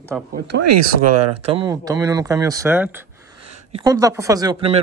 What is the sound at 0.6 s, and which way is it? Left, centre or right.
Speech, right.